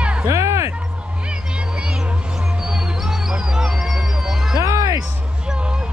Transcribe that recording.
Good. Nice.